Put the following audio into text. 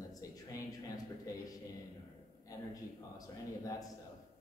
Let's say train transportation or energy costs or any of that stuff.